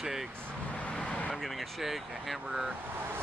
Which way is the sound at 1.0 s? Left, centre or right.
Centre.